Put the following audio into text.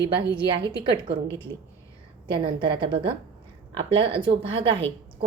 बाही जी आहे ती कट करून घेतली. त्यानंतर आता बघा आपला जो भाग आहे.